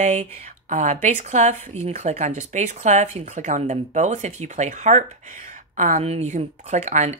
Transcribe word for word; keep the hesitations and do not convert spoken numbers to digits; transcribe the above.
Uh, bass clef, you can click on just bass clef. You can click on them both if you play harp. Um, you can click on